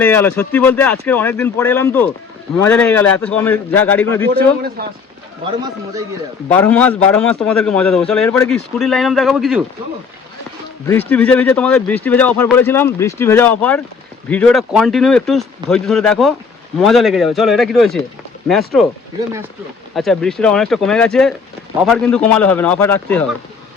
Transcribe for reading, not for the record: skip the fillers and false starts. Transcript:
লেগে গেল সত্যি বলতে, আজকে অনেকদিন পরে এলাম তো মজা লেগে গেল। এত কমে যা গাড়িগুলো দিচ্ছ। মানে 12 মাস মজাই দিয়ে যাবে। 12 মাস, 12 মাস তোমাদেরকে মজা দেবো। চলো, এরপরে কি স্কুটি লাইন দেখাবো কিছু? চলো। বৃষ্টি ভিজে ভিজে তোমাদের বৃষ্টি ভেজা অফার বলেছিলাম, বৃষ্টি ভেজা অফার। ভিডিওটা কন্টিনিউ একটু ধৈর্য ধরে দেখো, মজা লেগে যাবে। চলো, এটা কি রয়েছে? ম্যাস্ট্রো। Hero Maestro. আচ্ছা, বৃষ্টিটা অনেকটা কমে গেছে, অফার কিন্তু কমালে হবে না, অফার রাখতে হবে।